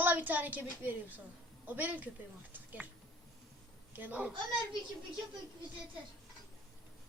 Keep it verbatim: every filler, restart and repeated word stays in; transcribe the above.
Bir tane kemik veriyorum sana. O benim köpeğim artık. Gel. Gel oğlum. Ömer bir, bir köpek bize yeter.